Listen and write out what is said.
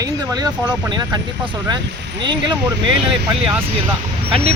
5 வழியை ஃபாலோ பண்ணீங்கன்னா கண்டிப்பாக சொல்கிறேன், நீங்களும் ஒரு மேல்நிலை பள்ளி ஆசிரியர் தான். கண்டிப்பாக.